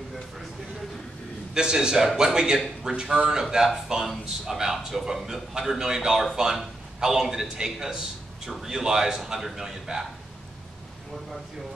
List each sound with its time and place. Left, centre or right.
1.5 s speech: centre